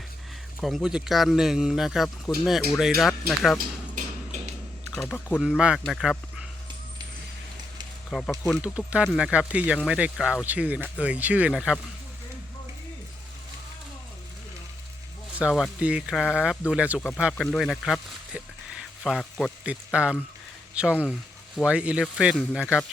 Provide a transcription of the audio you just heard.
ของผู้จัดการหนึ่งนะครับ คุณแม่อุไรรัตน์นะครับ ขอบพระคุณมากนะครับ ขอบพระคุณทุกๆทท่านนะครับ ที่ยังไม่ได้กล่าวชื่อนะเอ่ยชื่อนะครับ สวัสดีครับ ดูแลสุขภาพกันด้วยนะครับ ฝากกดติดตามช่อง White Elephant นะครับ